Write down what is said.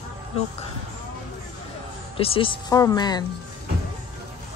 Look. This is for men.